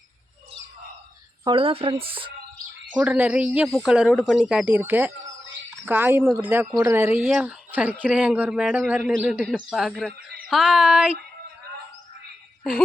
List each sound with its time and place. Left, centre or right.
1.5 s speech: right
2.9 s speech: centre